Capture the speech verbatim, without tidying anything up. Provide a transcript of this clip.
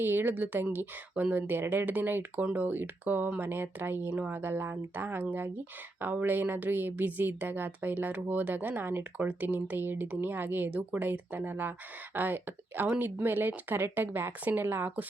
ಹೇಳಿದ್ಲು ತಂಗಿ, ಒಂದೊಂದು ಎರಡೆರಡು ದಿನ ಇಟ್ಕೊಂಡು ಇಟ್ಕೋ ಮನೆ ಹತ್ರ, ಏನೂ ಆಗಲ್ಲ ಅಂತ. ಹಾಗಾಗಿ ಅವಳೇನಾದರೂ ಬ್ಯುಸಿ ಇದ್ದಾಗ ಅಥವಾ ಎಲ್ಲಾದ್ರು ಹೋದಾಗ ನಾನು ಇಟ್ಕೊಳ್ತೀನಿ ಅಂತ ಹೇಳಿದ್ದೀನಿ. ಹಾಗೆ ಯದು ಕೂಡ ಇರ್ತಾನಲ್ಲ, ಅವನಿದ್ಮೇಲೆ ಕರೆಕ್ಟಾಗಿ ವ್ಯಾಕ್ಸಿನ್ ಎಲ್ಲ ಹಾಕಿಸ್.